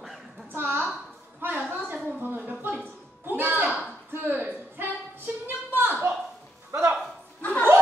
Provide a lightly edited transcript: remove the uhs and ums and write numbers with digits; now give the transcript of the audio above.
자, 과연 사나 씨가 뽑은 번호는 몇 번일지 공개해주세요. 하나, 둘, 셋, 16번. 나다.